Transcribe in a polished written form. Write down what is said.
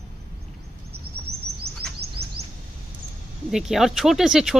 देखिए, और छोटे से छोटे।